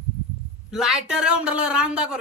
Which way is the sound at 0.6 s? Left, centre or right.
Centre.